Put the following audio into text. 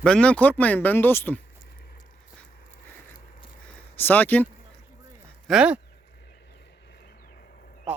Benden korkmayın, ben dostum. Sakin. He?